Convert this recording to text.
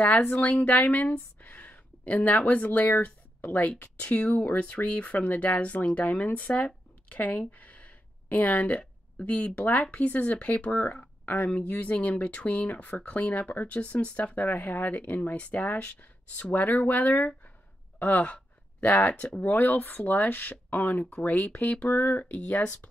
Dazzling Diamonds. And that was layer like 2 or 3 from the Dazzling Diamond set. Okay. And the black pieces of paper I'm using in between for cleanup are just some stuff that I had in my stash. Sweater Weather. Ugh, that Royal Flush on gray paper. Yes,